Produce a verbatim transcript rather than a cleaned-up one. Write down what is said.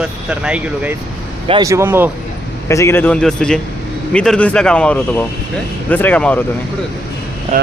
तर नाही गेलो गाईज. काय शुभम भाऊ, कसे गेले दोन दिवस तुझे? मी तर दुसऱ्या कामावर होतो भाऊ, दुसऱ्या कामावर होतो मी.